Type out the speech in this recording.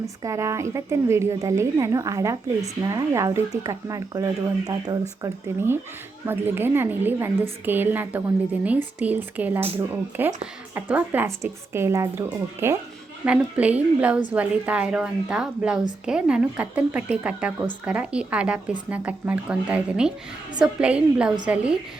ನಮಸ್ಕಾರ. ಇವತ್ತಿನ ವಿಡಿಯೋದಲ್ಲಿ ನಾನು ಆಡಾ ಪ್ಲೇಸ್ನ ಯಾವ ರೀತಿ ಕಟ್ ಮಾಡ್ಕೊಳ್ಳೋದು ಅಂತ ತೋರಿಸ್ಕೊಡ್ತೀನಿ. ಮೊದಲಿಗೆ ನಾನಿಲ್ಲಿ ಒಂದು ಸ್ಕೇಲ್ನ ತೊಗೊಂಡಿದ್ದೀನಿ. ಸ್ಟೀಲ್ ಸ್ಕೇಲ್ ಆದರೂ ಓಕೆ ಅಥವಾ ಪ್ಲಾಸ್ಟಿಕ್ ಸ್ಕೇಲ್ ಆದರೂ ಓಕೆ. ನಾನು ಪ್ಲೇನ್ ಬ್ಲೌಸ್ ಹೊಲಿತಾ ಇರೋ ಅಂಥ ಬ್ಲೌಸ್ಗೆ ನಾನು ಕತ್ತನ್ ಪಟ್ಟಿ ಕಟ್ಟೋಕ್ಕೋಸ್ಕರ ಈ ಆಡಾ ಪೀಸ್ನ ಕಟ್ ಮಾಡ್ಕೊತಾ ಇದ್ದೀನಿ. So plane ಬ್ಲೌಸಲ್ಲಿ.